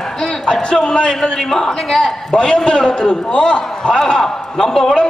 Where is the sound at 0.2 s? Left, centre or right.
Centre.